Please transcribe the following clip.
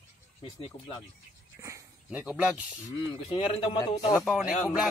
Miss Nico Vlog. Nico Vlogs. Gusto niya rin daw matuto. Hello po, Nico Vlog.